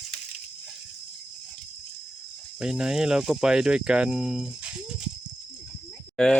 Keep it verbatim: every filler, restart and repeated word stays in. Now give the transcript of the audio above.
ไปไหนเราก็ไปด้วยกัน เอ